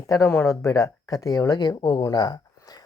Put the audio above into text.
ತಡ ಮಾಡೋದು ಬೇಡ, ಕಥೆಯೊಳಗೆ ಹೋಗೋಣ.